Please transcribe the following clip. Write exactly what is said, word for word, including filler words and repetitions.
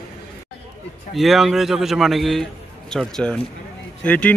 ये अंग्रेजों के ज़माने की चर्च है, एटीन।